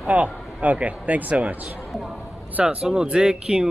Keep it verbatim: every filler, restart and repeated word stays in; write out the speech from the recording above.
Oh, okay. Thank you so much. さあ、その税金。